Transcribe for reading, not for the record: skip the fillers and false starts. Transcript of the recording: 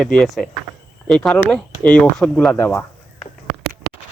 দিয়েছে, এই কারণে এই ওষুধগুলা দেওয়া।